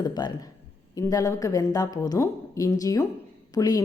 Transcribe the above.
இது பாருங்கள், இந்த அளவுக்கு வெந்தால் போதும். இஞ்சியும் புளியும்.